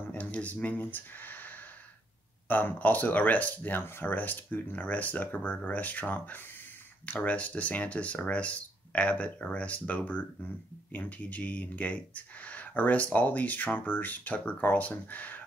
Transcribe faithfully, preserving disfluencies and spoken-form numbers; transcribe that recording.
And his minions. Um, also arrest them. Arrest Putin, arrest Zuckerberg, arrest Trump, arrest DeSantis, arrest Abbott, arrest Boebert and M T G and Gaetz. Arrest all these Trumpers, Tucker Carlson.